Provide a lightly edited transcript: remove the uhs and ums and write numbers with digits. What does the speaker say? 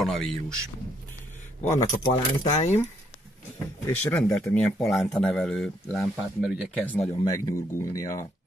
Koronavírus. Vannak a palántáim, és rendeltem ilyen palántanevelő lámpát, mert ugye kezd nagyon megnyurgulni a